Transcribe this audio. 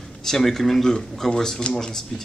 Всем рекомендую, у кого есть возможность пить.